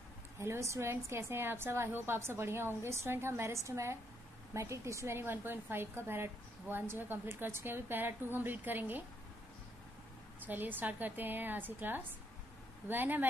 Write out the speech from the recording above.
Hello students, कैसे हैं आप सब? I hope आप सब बढ़िया होंगे। स्टूडेंट, हम मेरिस्टेमेटिक टिश्यू यानी 1.5 का पैरा 1 जो है कंप्लीट कर चुके हैं। अभी पैरा 2 हम रीड करेंगे। चलिए स्टार्ट करते हैं आज की class. When a